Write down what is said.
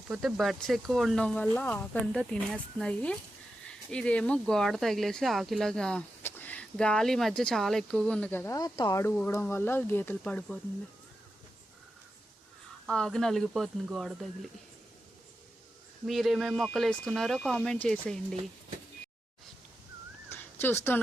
కాకపోతే బర్డ్స్ ఎక్కువ ఉండడం వల్ల ఆకంతా తినేస్తున్నాయి. ఇదేమో గోడ తగిలేసి ఆకులాగా గాలి మధ్య చాలా ఎక్కువగా ఉంది కదా, తాడు ఊగడం వల్ల గీతలు పడిపోతుంది, ఆకు నలిగిపోతుంది గోడ తగిలి. మీరేమేమి మొక్కలు వేసుకున్నారో కామెంట్ చేసేయండి. చూస్తుండ.